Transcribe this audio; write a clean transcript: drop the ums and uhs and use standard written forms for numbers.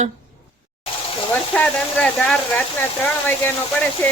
તો વરસાદ અનરાધાર રાતના 3 વાગ્યાનો પડે છે.